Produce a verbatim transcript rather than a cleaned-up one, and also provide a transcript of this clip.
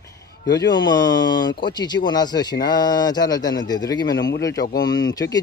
요즘은 꽃이 지고 나서 신화 자랄 때는 되도록이면 물을 조금 적게.